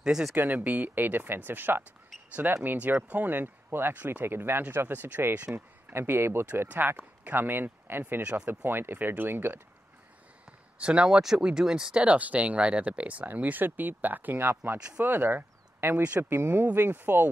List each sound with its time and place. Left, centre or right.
0.0 s speech: centre
0.4 s speech: right
5.9 s speech: right
6.5 s speech: right
8.2 s speech: centre
8.5 s speech: right
10.8 s speech: centre; by 17.3 s right